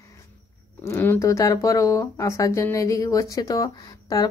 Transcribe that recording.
তো তারপর ও আসার জন্য এদিকে করছে। তো।